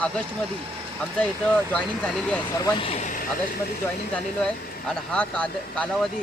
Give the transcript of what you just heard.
ऑगस्टमध्ये आमचा इथं जॉईनिंग झालेली आहे, सर्वांची ऑगस्टमध्ये जॉईनिंग झालेलो आहे आणि हा कालावधी.